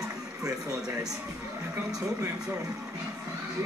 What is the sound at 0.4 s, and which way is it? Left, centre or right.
Speech, right.